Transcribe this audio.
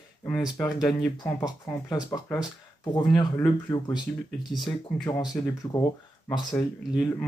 Et on espère gagner point par point, place par place, pour revenir le plus haut possible et qui sait concurrencer les plus gros, Marseille, Lille,